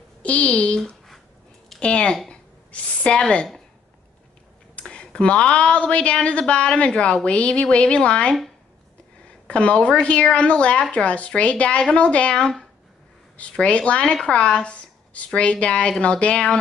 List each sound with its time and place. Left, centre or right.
0.2 s a woman's voice: left
1.8 s speech: centre
2.2 s a sound: centre
4.7 s a woman's voice: centre
9.5 s a woman's voice: left
12.4 s speech: centre
13.4 s a woman's voice: left